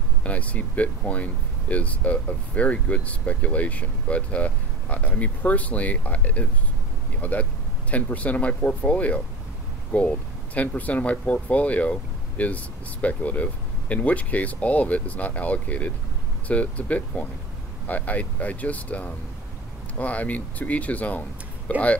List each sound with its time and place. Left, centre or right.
0.2 s speech: left